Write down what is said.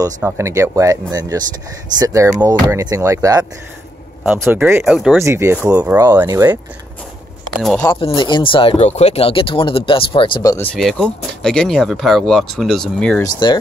So it's not going to get wet and then just sit there and mold or anything like that. So a great outdoorsy vehicle overall anyway. And then we'll hop in the inside real quick, and I'll get to one of the best parts about this vehicle. Again, you have your power locks, windows, and mirrors there.